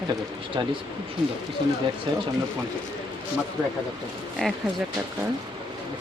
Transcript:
Stylish, খুব সুন্দর, পিছনে ব্যাক সাইড, সামনে ফ্রন্ট, মাত্র 1000 টাকা। 1000 টাকা।